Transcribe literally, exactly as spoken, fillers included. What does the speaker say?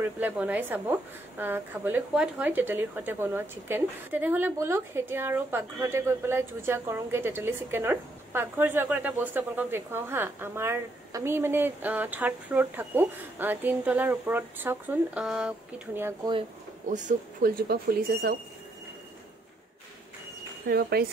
কৰি পেলাই বনাই চাব, খাবলৈ সোৱাদ হয় তেতেলীৰ সৈতে বনোৱা চিকেন। তেনেহ'লে ব'লক, এতিয়া আৰু পাকঘৰতে গৈ পেলাই যো-জা কৰোঁগৈ তেতেলী চিকেনৰ। পাকঘৰ যোৱাৰ আগত এটা বস্তু আপোনালোকক দেখুৱাওঁ হা। আমাৰ আমি মানে থাৰ্ড ফ্ল'ৰত থাকোঁ, তিনতলাৰ ওপৰত চাওকচোন কি ধুনীয়াকৈ অচুক ফুলজোপা ফুলিছে, চাওক, ধৰিব পাৰিছে।